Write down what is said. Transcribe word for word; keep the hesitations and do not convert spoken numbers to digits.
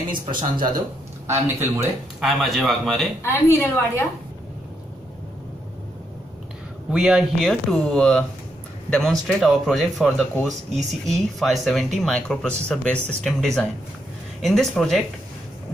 Name is Prashant Jadhav. I am Nikhil Mule. I am Ajay Waghmare. I am Hinal Wadia. We are here to uh, demonstrate our project for the course E C E five seventy Microprocessor Based System Design. In this project,